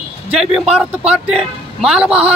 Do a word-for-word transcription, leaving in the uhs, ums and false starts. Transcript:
Jai Bhim Bharat party Mala Maha.